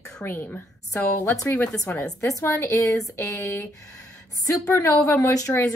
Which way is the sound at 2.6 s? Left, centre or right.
Left.